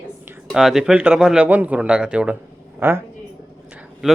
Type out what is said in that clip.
हां, ते फिल्टर भरल्यावर बंद करून टाका तेवढं. हां.